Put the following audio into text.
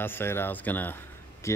I said I was gonna get